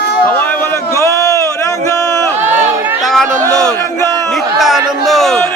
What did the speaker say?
সবাই বলে গৌরাঙ্গ। নিত্যানন্দ, নিত্যানন্দ।